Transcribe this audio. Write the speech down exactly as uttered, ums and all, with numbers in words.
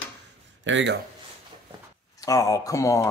There you go. Oh, come on.